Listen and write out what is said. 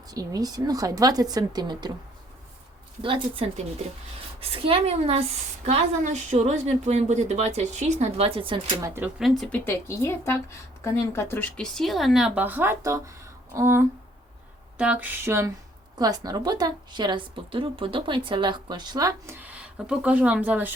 І 8, ну хай 20 сантиметрів. 20 сантиметрів. В схемі у нас сказано, що розмір повинен бути 26 на 20 сантиметрів. В принципі, так і є. Так, тканинка трошки сіла, небагато. О, так що класна робота. Ще раз повторю, подобається, легко йшла. Покажу вам залишок.